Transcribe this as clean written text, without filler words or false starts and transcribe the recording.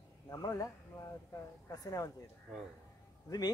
നമ്മളല്ല, നമ്മളെ കസിനാവൻ ചെയ്തത്. ഇത് മീൻ.